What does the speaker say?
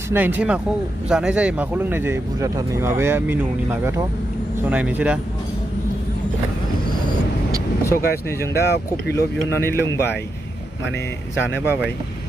नायनोसै माखौ जानाय जायो, माखौ लोंनाय जायो। बुरजाथार नै माबाया मेनुनि माबायाथ'। स' नायनोसै दा। स' गाइस, नै जों दा कफिल' बिहरनानै लोंबाय, माने जानो बाबाय।